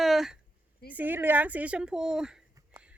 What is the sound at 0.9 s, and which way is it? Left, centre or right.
Speech, right.